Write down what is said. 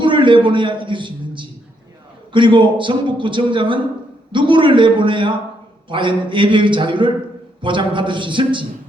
누구를 내보내야 이길 수 있는지, 그리고 성북구청장은 누구를 내보내야 과연 예배의 자유를 보장받을 수 있을지.